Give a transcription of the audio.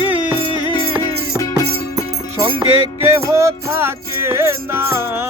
সঙ্গে কেহ থাকে না।